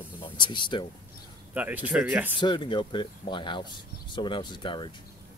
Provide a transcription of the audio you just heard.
From the 90s still. That is true, They keep yes. turning up at my house, someone else's garage.